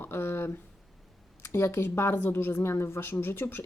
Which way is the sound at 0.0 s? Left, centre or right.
Left.